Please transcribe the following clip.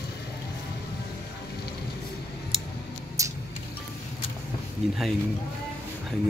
Nhìn hai.